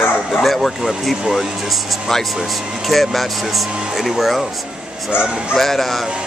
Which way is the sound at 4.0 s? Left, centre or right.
Centre.